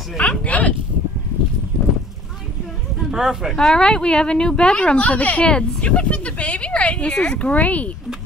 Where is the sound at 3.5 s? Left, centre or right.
Centre.